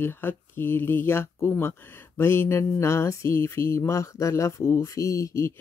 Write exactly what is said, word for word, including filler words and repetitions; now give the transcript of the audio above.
الحق ليحكم بين الناس فيما اختلفوا فيه.